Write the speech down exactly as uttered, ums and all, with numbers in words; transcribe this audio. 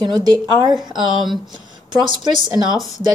You know, they are um, prosperous enough that.